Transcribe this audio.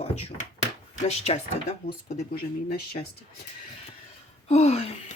Бачу. На щастя, да? Господи Боже мій, на щастя. Ой.